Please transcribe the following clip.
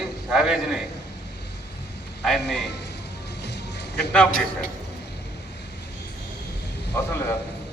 శావేజ్ని ఆయన్ని కిడ్నాప్ చేశారు. అవసరం లేదా?